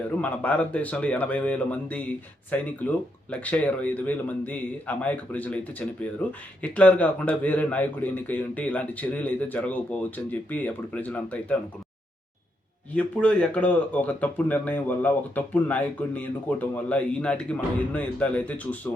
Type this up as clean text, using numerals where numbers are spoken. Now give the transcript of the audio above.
మన భారతదేశంలో 80,000 మంది సైనికులు, 1,25,000 మంది అమాయక ప్రజలు అయితే చనిపోయారు. హిట్లర్ కాకుండా వేరే నాయకుడు ఎన్నికై ఉంటే ఇలాంటి చర్యలు అయితే జరగకపోవచ్చు అని చెప్పి అప్పుడు ప్రజలంతా అయితే అనుకున్నారు. ఎప్పుడో ఎక్కడో ఒక తప్పు నిర్ణయం వల్ల, ఒక తప్పు నాయకుడిని ఎన్నుకోవటం వల్ల ఈనాటికి మనం ఎన్నో యుద్ధాలు అయితే చూస్తూ.